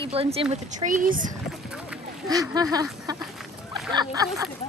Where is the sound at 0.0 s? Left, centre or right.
Right.